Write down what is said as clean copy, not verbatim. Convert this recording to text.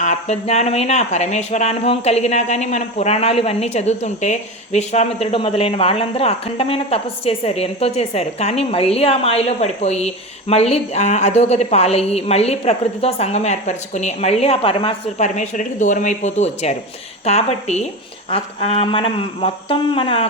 ఆత్మజ్ఞానమైన పరమేశ్వరానుభవం కలిగినా కానీ మనం పురాణాలు ఇవన్నీ చదువుతుంటే విశ్వామిత్రుడు మొదలైన వాళ్ళందరూ అఖండమైన తపస్సు చేశారు, ఎంతో చేశారు. కానీ మళ్ళీ ఆ మాయలో పడిపోయి మళ్ళీ అధోగతి పాలయ్యి మళ్ళీ ప్రకృతితో సంగం ఏర్పరచుకుని మళ్ళీ ఆ పరమేశ్వరుడికి దూరం అయిపోతూ వచ్చారు. కాబట్టి మనం మొత్తం మన